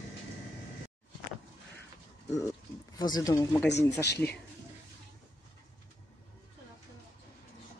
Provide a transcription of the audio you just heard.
Возле дома в магазин зашли.